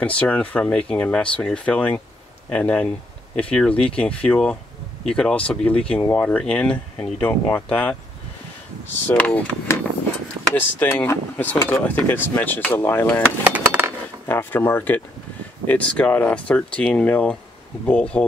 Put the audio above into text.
Concern from making a mess when you're filling, and then if you're leaking fuel, you could also be leaking water in, and you don't want that. So this thing, this one's, I think it's mentioned, it's a Lyland aftermarket. It's got a 13 mil bolt hole.